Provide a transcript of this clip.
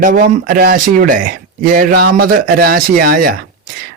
ഇടവം രാശിയുടെ ഏഴാമത് രാശിയായ